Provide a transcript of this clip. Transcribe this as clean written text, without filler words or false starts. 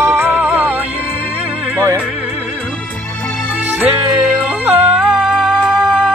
Mooi, hè? Still.